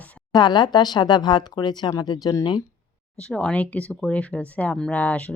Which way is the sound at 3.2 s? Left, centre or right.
Centre.